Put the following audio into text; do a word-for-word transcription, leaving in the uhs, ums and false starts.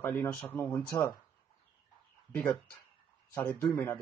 तपाईँ लिन सक्नुहुन्छ। विगत साढे दुई महिना।